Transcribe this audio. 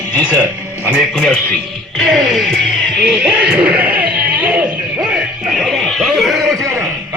জি sir, আমি এক্ষুনি আসছি।